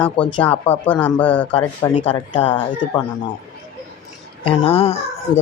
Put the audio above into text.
கொஞ்சம் அப்பப்போ நம்ம கரெக்ட் பண்ணி கரெக்டாக இது பண்ணணும். ஏன்னா இந்த.